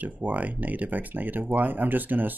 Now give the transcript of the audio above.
Negative y, negative x, negative y. I'm just going to